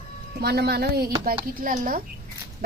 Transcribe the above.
మొన్న మనం ఈ బకెట్లలో.